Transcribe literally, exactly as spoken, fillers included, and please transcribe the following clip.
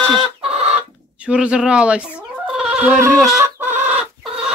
Чё разоралась? Чё орёшь?